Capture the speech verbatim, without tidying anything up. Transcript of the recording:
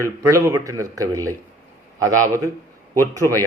பிளவுபட்டு நிற்கவில்லை. அதாவது ஒற்றுமை.